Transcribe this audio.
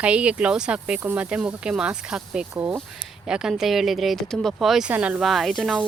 ಕೈಗೆ ಗ್ಲೌಸ್ ಹಾಕಬೇಕು ಮತ್ತು ಮುಖಕ್ಕೆ ಮಾಸ್ಕ್ ಹಾಕಬೇಕು. ಯಾಕಂತ ಹೇಳಿದರೆ ಇದು ತುಂಬ ಪಾಯ್ಸನ್ ಅಲ್ವಾ. ಇದು ನಾವು.